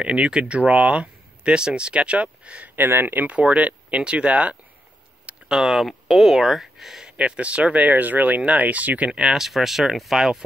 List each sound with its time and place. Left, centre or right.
0.0 s speech: right
2.7 s speech: right
3.3 s speech: right
5.5 s speech: centre
7.2 s speech: right
9.2 s speech: centre